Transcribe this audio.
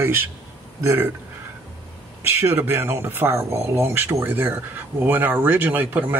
That it should have been on the firewall. Long story there. Well, when I originally put them